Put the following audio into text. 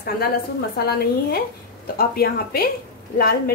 कांदा लहसुन मसाला नहीं है तो आप यहाँ पे लाल मिर्च।